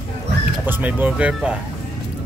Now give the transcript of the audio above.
Tapos may burger pa.